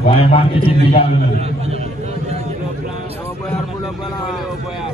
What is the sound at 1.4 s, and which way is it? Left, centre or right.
Speech, right.